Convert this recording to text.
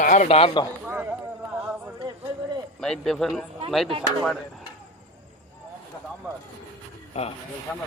ஆறட்டும் ஆறட்டும். Night tiffin, night சாப்பாடு. ஆ.